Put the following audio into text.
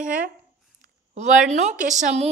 हैं। वर्णों के समूह।